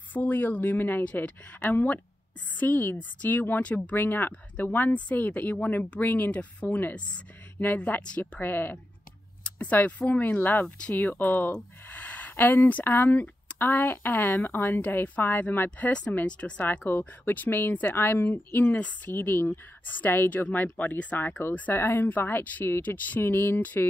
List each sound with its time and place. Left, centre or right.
0.1 s speech: left
1.0 s speech: left
3.9 s speech: left
8.2 s speech: left
9.4 s a sound: left
9.8 s speech: left
11.9 s a sound: left
12.8 s speech: left
15.9 s speech: centre; by 18.8 s left
18.8 s speech: left
19.1 s speech: left
21.7 s speech: left